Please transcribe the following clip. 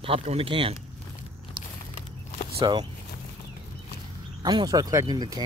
Popped on the can. So I'm gonna start collecting the